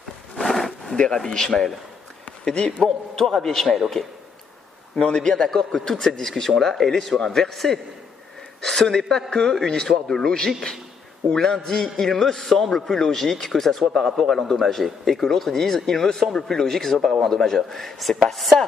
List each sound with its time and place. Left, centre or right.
0.4 s a sound: centre
0.9 s a man's voice: centre
3.2 s a man's voice: centre
4.0 s a man's voice: centre
5.3 s a man's voice: centre